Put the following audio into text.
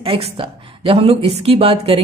X था। जब हम लोग इसकी बात करेंगे।